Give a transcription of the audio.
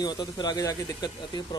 होता तो फिर आगे जाके दिक्कत आती है।